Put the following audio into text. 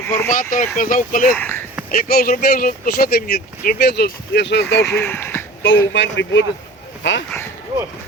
Реформатора казав колись, а я кажу, зробив, то що ти мені зробив, я ще знав, що він довго у мене не буде. Га?